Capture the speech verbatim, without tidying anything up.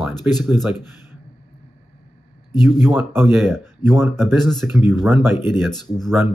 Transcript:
Lines. Basically, it's like you, you want, oh yeah, yeah. You want a business that can be run by idiots, run